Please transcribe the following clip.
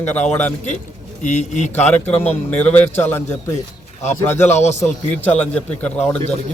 రావడానికి ఈ కార్యక్రమం నెరవేర్చాలని చెప్పి, ఆ ప్రజల అవస్థలు తీర్చాలని చెప్పి ఇక్కడ రావడం జరిగింది.